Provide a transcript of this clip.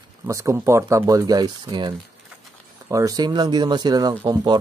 Mas comfortable guys. Ayan. Or same lang din naman sila ng comfort.